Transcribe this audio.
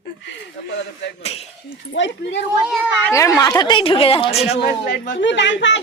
ওই পিড়ের উপর দিয়ে এবার মাথাটাই ঢুকে যাচ্ছে। তুমি ডান পা।